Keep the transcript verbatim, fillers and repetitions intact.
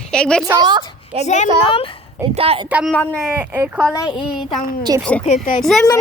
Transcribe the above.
Jakby co? Jakby Ze mną Ta, tam mamy y, kolej i tam Chipsy. Ukryte Ze mną.